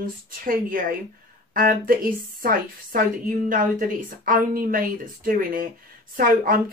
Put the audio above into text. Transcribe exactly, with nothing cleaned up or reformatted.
To you um, that is safe, so that you know that it's only me that's doing it. So I'm